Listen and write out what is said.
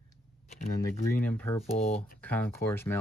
And then the green and purple concourse mail.